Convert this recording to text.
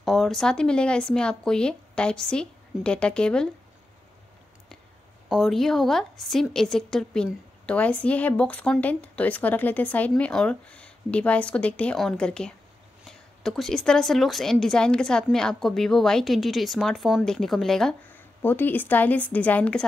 और साथ ही मिलेगा इसमें आपको ये type C data cable और ये होगा SIM ejector pin. तो गाइस ये है बॉक्स कंटेंट, तो इसको रख लेते हैं साइड में और डिवाइस को देखते हैं ऑन करके। तो कुछ इस तरह से looks and design के साथ में आपको Vivo Y22 smartphone देखने को मिलेगा, बहुत ही स्टाइलिश डिज़ाइन के साथ।